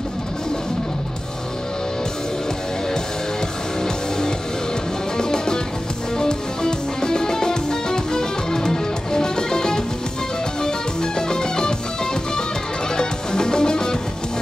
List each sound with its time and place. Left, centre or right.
5.1 s music: left
12.9 s music: left